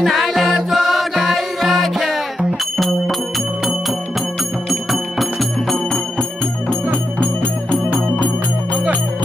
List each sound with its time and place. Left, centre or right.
0.0 s music: centre
4.6 s music: centre
7.7 s music: left